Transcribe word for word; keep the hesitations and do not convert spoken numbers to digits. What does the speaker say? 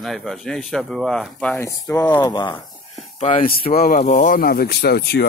Najważniejsza była państwowa. Państwowa, bo ona wykształciła.